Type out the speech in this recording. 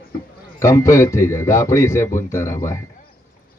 Complete થઈ જાય. આપણી છે બુન તારા પાસે.